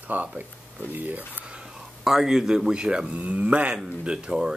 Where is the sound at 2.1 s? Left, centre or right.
Centre.